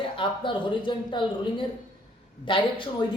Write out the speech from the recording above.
আপনার horizontal রোলিংয়ের direction ওই।